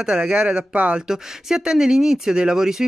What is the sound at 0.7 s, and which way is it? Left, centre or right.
Speech, right.